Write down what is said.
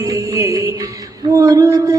ஒரு.